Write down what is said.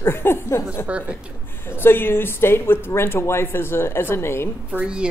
It was perfect. So you stayed with Rent-A-Wife as a name. For a year.